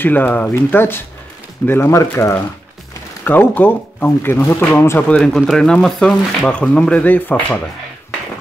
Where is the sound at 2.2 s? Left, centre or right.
Left.